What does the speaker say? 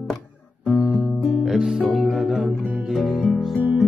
Hep sonradan gelir.